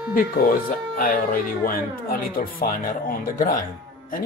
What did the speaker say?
Because I already went a little finer on the grind.